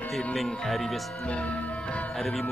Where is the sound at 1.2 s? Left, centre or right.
Left.